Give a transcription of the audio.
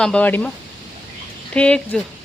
આંબાવાડીમાં ઠેક જો.